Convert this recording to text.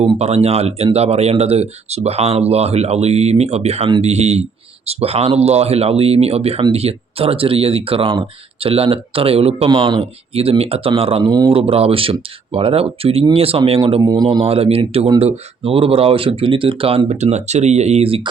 പറഞ്ഞാൽ എന്താ പറയേണ്ടത്? സുബ്ഹാനല്ലാഹിൽ അളീമി വബിഹംദിഹി, സുബ്ഹാനല്ലാഹിൽ അളീമി വബിഹംദിഹി. എത്ര ചെറിയ ദിക്റാണ്, ചൊല്ലാൻ എത്ര എളുപ്പമാണ്. ഇത് മിഅത്ത മറ, 100 പ്രാവശ്യം, വളരെ ചുരുങ്ങിയ സമയം കൊണ്ട് 3-4 മിനിറ്റ് കൊണ്ട് 100 പ്രാവശ്യം ചൊല്ലി തീർക്കാൻ പറ്റുന്ന ചെറിയ ഈ ദിക്ർ.